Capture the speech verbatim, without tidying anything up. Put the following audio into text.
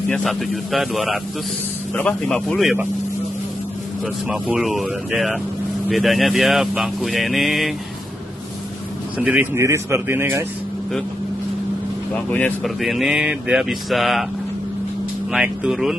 Satu juta dua ratus berapa? lima puluh ya Pak? dua ratus lima puluh. Dan dia bedanya dia bangkunya ini sendiri-sendiri seperti ini guys. Tuh bangkunya seperti ini, dia bisa naik turun.